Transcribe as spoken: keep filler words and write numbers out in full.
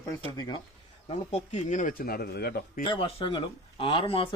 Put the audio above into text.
എപ്പോഴും ശ്രദ്ധിക്കണം, നമ്മൾ പൊക്കി ഇങ്ങനെ വെച്ച് നടരുത് കേട്ടോ. പിന്നെ വർഷങ്ങളും ആറ് മാസം.